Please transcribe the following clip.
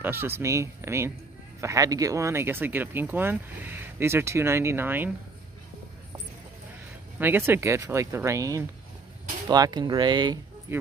That's just me. I mean, if I had to get one, I guess I'd get a pink one. These are $2.99. I guess they're good for like the rain. Black and gray. Your